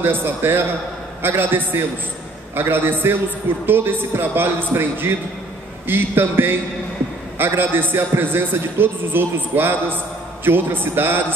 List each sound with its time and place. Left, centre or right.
0.0 s a man's voice: right